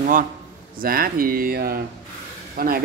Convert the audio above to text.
Ngon. Giá thì con này.